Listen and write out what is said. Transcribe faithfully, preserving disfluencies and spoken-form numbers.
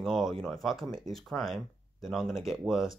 Oh, you know, if I commit this crime, then I'm gonna get worse.